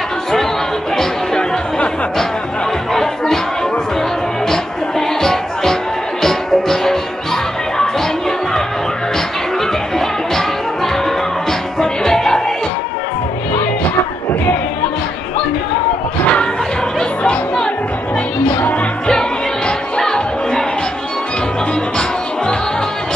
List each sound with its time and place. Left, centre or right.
2.9 s music: centre
5.2 s music: centre
11.8 s music: centre
18.5 s music: left
20.0 s music: centre